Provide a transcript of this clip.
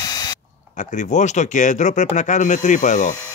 Ακριβώς στο κέντρο πρέπει να κάνουμε τρύπα εδώ.